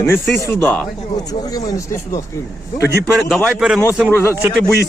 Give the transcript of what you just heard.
Неси сюди. Ну, чого я маю нести сюди скриню? Тоді давай переносимо розгляд. Що ти боїшся?